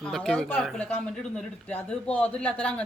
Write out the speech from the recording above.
അത് കുഴപ്പമില്ല, കമന്റ് ഇടുന്നവര് ഇട്ടിട്ട് അത് ബോധമില്ലാത്തവർ അങ്ങനെ.